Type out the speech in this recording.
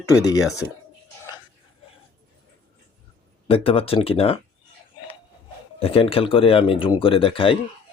একটু এদিকে আছে, দেখতে পাচ্ছেন কি না? দেখেন, খেয়াল করে আমি জুম করে দেখাই।